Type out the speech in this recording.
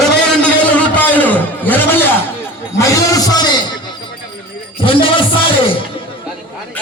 22,000 రూపాయలు ఎర్రమయ్య మహిళల స్వామి రెండవసారి.